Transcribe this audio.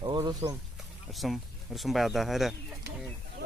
O rusum. Rusum, rusum bai ada hai de.